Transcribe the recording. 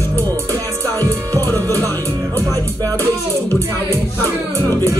Strong, cast iron, part of the lion. A mighty foundation to a tower of power. From the